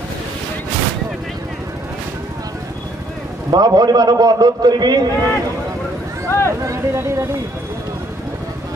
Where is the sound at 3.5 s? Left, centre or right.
Right.